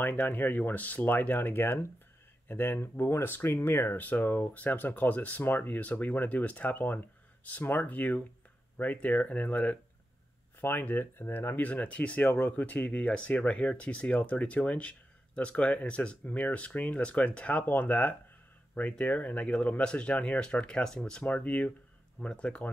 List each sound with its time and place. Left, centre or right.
0.0 s speech: left
21.2 s speech: centre